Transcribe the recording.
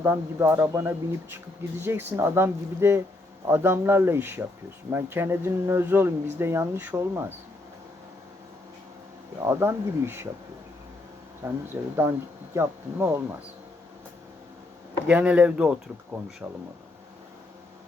Adam gibi arabana binip çıkıp gideceksin. Adam gibi de adamlarla iş yapıyorsun. Ben Kennedy'nin özü olayım. Bizde yanlış olmaz. Adam gibi iş yapıyoruz. Sen bize dandiklik yaptın mı olmaz. Genel evde oturup konuşalım o zaman.